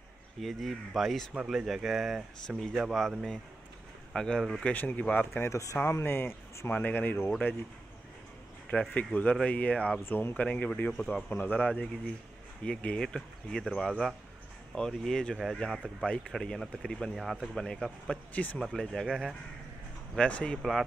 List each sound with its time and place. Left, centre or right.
0.4 s speech: centre
4.1 s speech: centre
4.7 s speech: left
5.3 s speech: left
5.9 s speech: left
8.6 s speech: centre
10.0 s speech: left
10.3 s speech: centre
16.1 s speech: centre
17.1 s speech: centre
18.3 s speech: left
18.6 s speech: centre
20.2 s speech: centre